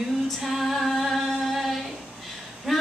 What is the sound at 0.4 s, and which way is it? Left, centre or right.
Female singing, centre.